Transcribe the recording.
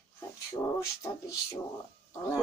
Хочу, чтобы еще.